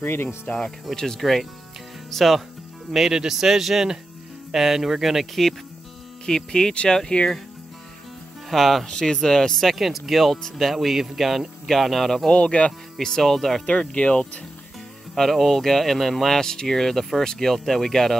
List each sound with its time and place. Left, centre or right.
0.0 s speech: left
0.9 s speech: centre
2.9 s speech: centre
6.2 s speech: centre
6.7 s speech: left
8.5 s speech: centre
8.8 s speech: centre
12.3 s speech: left
12.9 s speech: centre
13.7 s speech: left
15.1 s speech: centre